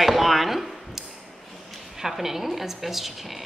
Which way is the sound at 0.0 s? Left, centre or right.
Centre.